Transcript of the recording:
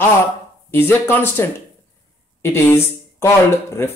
R is a constant. It is called